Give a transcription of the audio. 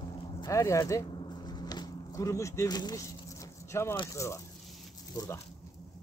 Her yerde kurumuş, devrilmiş çam ağaçları var burada.